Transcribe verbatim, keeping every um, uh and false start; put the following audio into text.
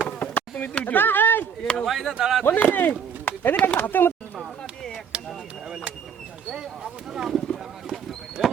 তুমি দুটো। এদিকে হাতে।